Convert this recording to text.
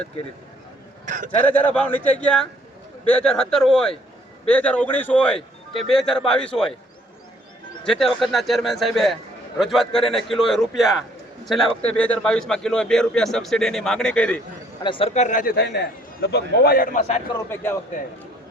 કરી હતી. જ્યારે જ્યારે ભાવ નીચે ગયા, 2017 હોય, 2019 હોય કે 2022 હોય, જે તે વખતના ચેરમેન સાહેબે રજૂઆત કરીને કિલોએ રૂપિયા, છેલ્લા વખતે 2022માં કિલોએ 2 રૂપિયા સબસિડીની માંગણી કરી અને સરકાર રાજી થઈને લગભગ મહુવા યાર્ડમાં 60 કરોડ રૂપિયા ગયા વખતે.